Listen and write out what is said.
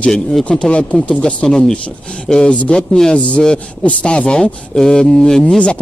Dzień, kontrolę punktów gastronomicznych. Zgodnie z ustawą nie